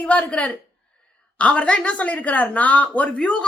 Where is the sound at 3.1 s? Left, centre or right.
Left.